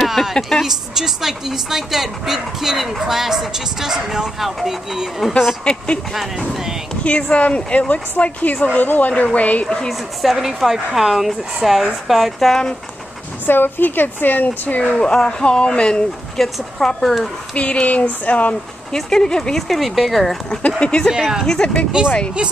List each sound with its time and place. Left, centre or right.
0.0 s a sound: centre
0.7 s speech: centre
6.1 s speech: centre
7.0 s speech: left
10.3 s speech: centre
13.5 s speech: left
14.8 s speech: left
16.3 s speech: centre
17.6 s speech: left
18.9 s speech: centre
20.4 s speech: left
21.1 s speech: centre
21.5 s speech: left